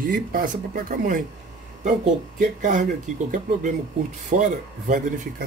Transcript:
E passa para a placa-mãe. Então qualquer carga aqui, qualquer problema curto fora, vai danificar.